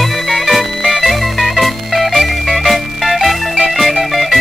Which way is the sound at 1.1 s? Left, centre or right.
Centre.